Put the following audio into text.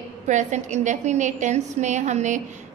Present indefinite tense में हमने।